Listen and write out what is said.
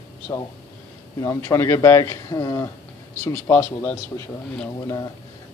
So, I'm trying to get back as soon as possible. That's for sure. When